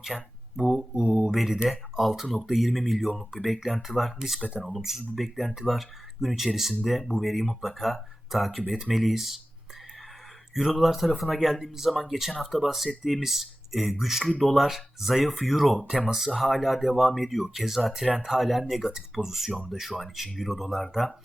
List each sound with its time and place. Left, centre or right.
0.0 s speech: centre
10.5 s speech: centre
18.1 s speech: centre
18.3 s speech: centre
18.8 s speech: centre
19.1 s speech: centre